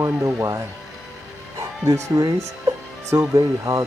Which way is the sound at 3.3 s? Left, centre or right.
Right.